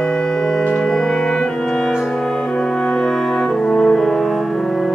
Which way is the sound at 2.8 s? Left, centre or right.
Centre.